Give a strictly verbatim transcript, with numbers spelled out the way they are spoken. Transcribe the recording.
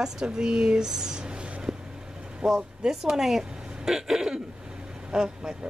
Rest of these, well, this one I, oh, my throat.